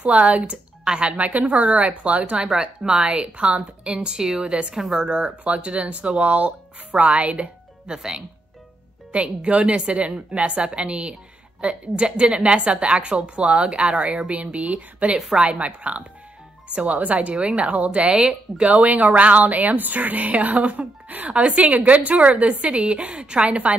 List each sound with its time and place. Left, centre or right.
0.0 s a woman's voice: right
2.3 s a woman's voice: centre
7.8 s speech: centre
9.1 s a woman's voice: right
15.1 s a woman's voice: centre
15.6 s a woman's voice: right
18.7 s a woman's voice: right
21.3 s a woman's voice: right